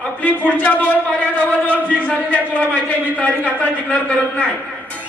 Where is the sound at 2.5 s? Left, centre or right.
Left.